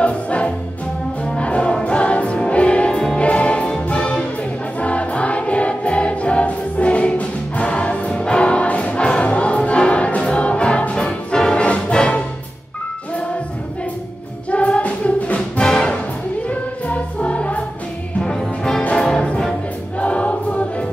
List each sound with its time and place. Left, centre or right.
0.0 s music: left
14.5 s music: left
15.6 s music: centre
16.4 s music: left
18.2 s music: centre
20.0 s choir: left